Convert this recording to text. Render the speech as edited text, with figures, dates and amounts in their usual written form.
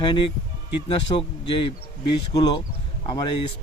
রাসায়নিক কীটনাশক যেই বিষগুলো আমার এই।